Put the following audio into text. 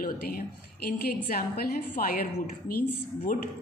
होते हैं। इनके एग्जाम्पल हैं firewood means would.